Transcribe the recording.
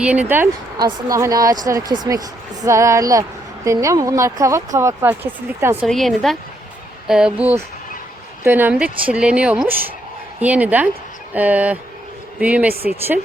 Yeniden aslında hani ağaçları kesmek zararlı deniliyor ama bunlar kavak. Kavaklar kesildikten sonra yeniden bu dönemde çilleniyormuş. Yeniden büyümesi için.